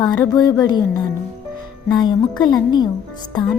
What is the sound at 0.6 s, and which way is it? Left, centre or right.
Speech, centre.